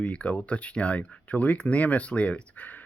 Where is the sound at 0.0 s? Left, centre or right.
Left.